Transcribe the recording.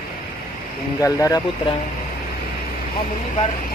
Tunggal Dara Putra.